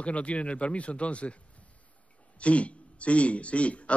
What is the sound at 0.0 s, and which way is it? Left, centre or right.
A man's voice, left.